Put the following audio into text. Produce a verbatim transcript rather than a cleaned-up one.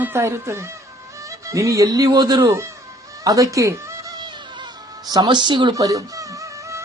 ಇರುತ್ತದೆ. ನೀನು ಎಲ್ಲಿ ಹೋದರೂ ಅದಕ್ಕೆ ಸಮಸ್ಯೆಗಳು ಪರಿ.